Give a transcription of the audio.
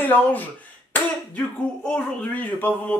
Mélange. Et du coup, aujourd'hui, je vais pas vous mentir,